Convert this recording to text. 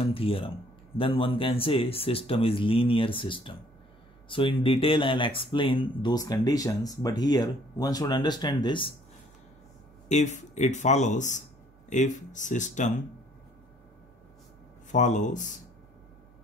Theorem, then one can say system is linear system. So in detail I'll explain those conditions, but here one should understand this. If it follows, if system follows